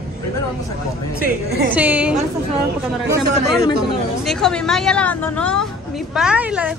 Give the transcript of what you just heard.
Primero vamos a comer. Sí. Sí. Van a estar porque no regresamos. Probablemente no. Dijo mi mamá ya la abandonó mi pa y la dejó.